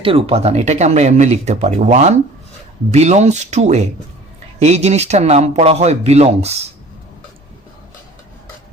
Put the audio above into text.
উপাদান, এটাকে আমরা এমনি লিখতে পারি 1 বিলংস টু এ। এই জিনিসটার নাম পড়া হয় বিলংস।